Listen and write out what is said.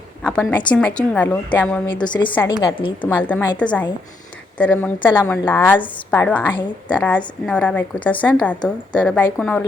आपण matching matching घालू, त्यामुळे मी दुसरी साडी घातली, तुम्हाला तर माहीतच आहे. तर मग चला म्हणलं, आज पाडवा आहे तर आज नवरा बायकोचा सण राहतो, तर बायको नवऱ्याला.